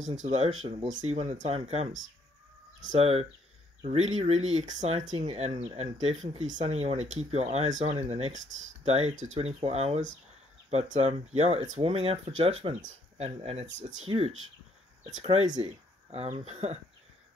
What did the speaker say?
Into the ocean. We'll see when the time comes. So really, really exciting and definitely something you want to keep your eyes on in the next day to 24 hours. But yeah, it's warming up for judgment, and it's huge. It's crazy.